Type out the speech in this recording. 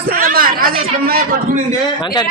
రాజేశ్వరమ్మ పట్టుకునింది. అంతే.